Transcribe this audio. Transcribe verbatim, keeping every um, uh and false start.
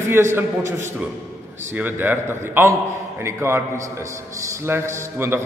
Fees in Potchefstroom, sewe dertig die aand, en die kaartjies is slegs twintig.